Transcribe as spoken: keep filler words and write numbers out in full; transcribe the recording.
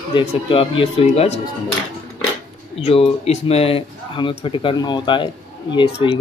देख सकते हो आप ये सुई गज जो इसमें हमें फिट करना होता है, ये सुई।